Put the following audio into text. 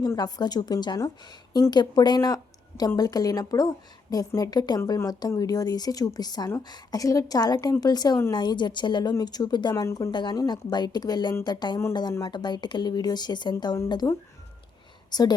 రఫ్గా చూపించాను. ఇంకెప్పుడైనా టెంపుల్కి వెళ్ళినప్పుడు డెఫినెట్గా టెంపుల్ మొత్తం వీడియో తీసి చూపిస్తాను. యాక్చువల్గా చాలా టెంపుల్సే ఉన్నాయి జడ్చర్లలో, మీకు చూపిద్దాం అనుకుంటా కానీ నాకు బయటికి వెళ్ళేంత టైం ఉండదు అనమాట. బయటికి వెళ్ళి వీడియోస్ చేసేంత ఉండదు. సో.